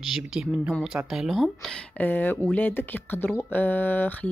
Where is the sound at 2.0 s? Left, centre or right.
Left.